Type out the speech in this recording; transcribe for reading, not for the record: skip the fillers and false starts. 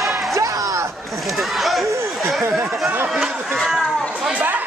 I'm back.